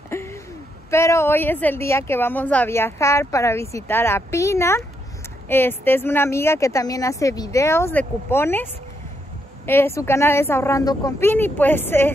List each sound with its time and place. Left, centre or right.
0.1 s a sound: centre
0.8 s a woman's voice: centre
9.7 s a woman's voice: centre